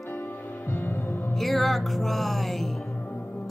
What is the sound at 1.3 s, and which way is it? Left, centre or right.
Speech, centre.